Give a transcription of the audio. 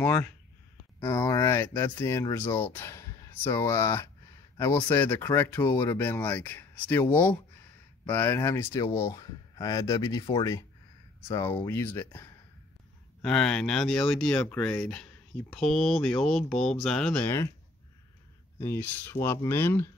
More. All right, that's the end result. So I will say the correct tool would have been like steel wool, but I didn't have any steel wool. I had WD-40, so we used it. All right, now the LED upgrade. You pull the old bulbs out of there and you swap them in.